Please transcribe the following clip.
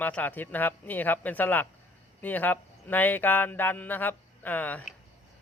มาสาธิตนะครับ นี่ครับเป็นสลัก นี่ครับในการดันนะครับ